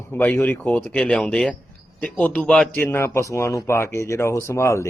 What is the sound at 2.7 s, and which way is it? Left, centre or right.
Speech, left.